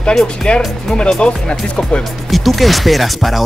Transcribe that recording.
Auxiliar número 2 en Atlixco, Puebla. ¿Y tú qué esperas para